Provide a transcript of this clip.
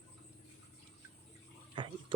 อ่ะอีก